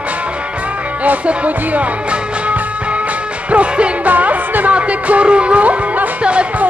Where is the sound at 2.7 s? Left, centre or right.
Right.